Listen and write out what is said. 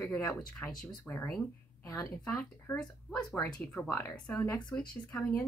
Figured out which kind she was wearing, and in fact, hers was warrantied for water. So next week she's coming in